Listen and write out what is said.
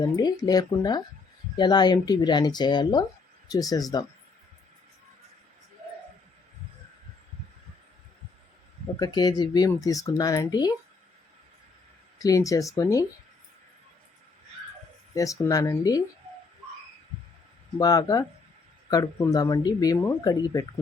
లేకుండా ఎలా ఎంటీ బిర్యానీ చేయాలో చూసేద్దాం. 1 కేజీ బియ్యం తీసుకున్నానండి. క్లీన్ చేసుకొని వేసుకున్నానండి. బాగా కడుక్కుందామండి. బియ్యము కడిగి పెట్టుకుందాం.